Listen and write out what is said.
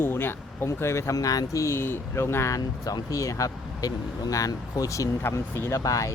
เนี่ยผมเคยไปทำงานที่โรงงานสองที่นะครับ เป็นโรงงานโคชินทำสีระบาย